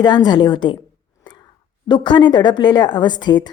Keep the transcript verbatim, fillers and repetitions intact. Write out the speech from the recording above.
बलिदान झाले होते. दुःखाने दडपलेल्या अवस्थेत.